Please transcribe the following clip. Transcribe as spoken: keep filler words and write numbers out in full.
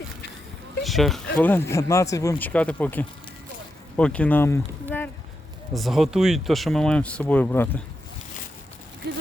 Ще хвилин п'ятнадцять будемо чекати, поки, поки нам Зараз. Зготують те, що ми маємо з собою брати.